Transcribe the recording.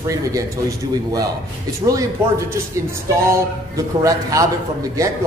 Freedom again until he's doing well. It's really important to just install the correct habit from the get-go.